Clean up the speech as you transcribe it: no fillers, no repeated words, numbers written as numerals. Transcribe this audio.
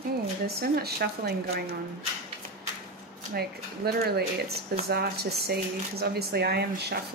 Oh, there's so much shuffling going on. Like, literally, it's bizarre to see, because obviously I am shuffling.